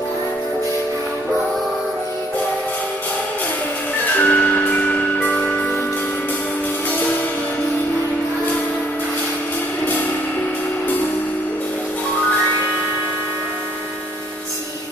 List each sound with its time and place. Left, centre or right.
4.2 s music: left